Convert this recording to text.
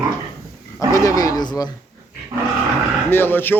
Аби не вилізла. Мелочь.